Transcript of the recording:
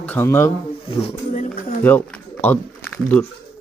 Kanal dur. Bu benim kanalım. Ya dur.